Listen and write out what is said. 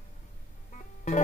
(no speech)